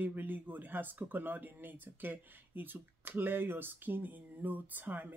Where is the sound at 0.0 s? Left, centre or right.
Right.